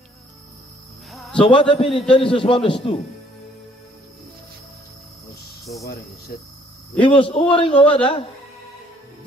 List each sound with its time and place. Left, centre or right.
1.4 s a man's voice: left
5.7 s speech: left
7.0 s a man's voice: left